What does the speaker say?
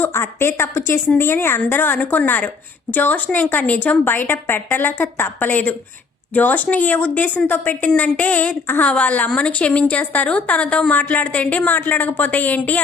అత్తే తప్పు చేసింది అని అందరూ అనుకున్నారు. జ్యోత్స్న ఇంకా నిజం బయట పెట్టలేక తప్పలేదు. జ్యోత్స్న ఏ ఉద్దేశంతో పెట్టిందంటే వాళ్ళ అమ్మను క్షమించేస్తారు, తనతో మాట్లాడితే ఏంటి మాట్లాడకపోతే ఏంటి.